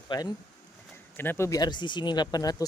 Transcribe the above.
Kenapa BRC sini 800?